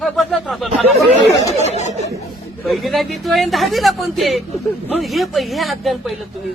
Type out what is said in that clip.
बदलत राहतो. पहिलीला देतोय आणि दहावीला पण ते. मग हे अज्ञान पहिलं तुम्ही.